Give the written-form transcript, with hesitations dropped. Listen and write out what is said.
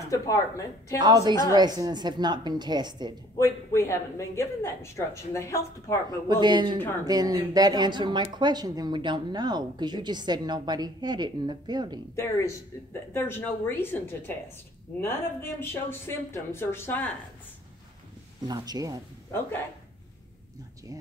Department tells All these us. residents have not been tested. We haven't been given that instruction. The health department will determine that. Then that answered my question. Then we don't know, because you just said nobody had it in the building. There's no reason to test. None of them show symptoms or signs. Not yet. Okay. Not yet.